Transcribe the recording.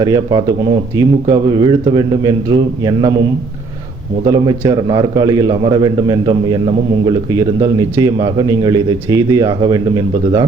சரியாக பார்த்துக்கணும். திமுகவை வீழ்த்த வேண்டும் என்று எண்ணமும் முதலமைச்சர் நாற்காலியில் அமர வேண்டும் என்ற எண்ணமும் உங்களுக்கு இருந்தால் நிச்சயமாக நீங்கள் இதை செய்தே ஆக வேண்டும் என்பதுதான்.